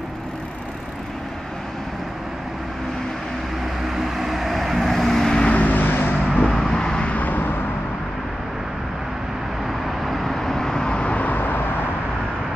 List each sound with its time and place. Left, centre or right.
3.9 s vehicle: centre
5.5 s vehicle: left
6.4 s vehicle: centre
7.1 s vehicle: left
10.0 s vehicle: centre; by 11.6 s left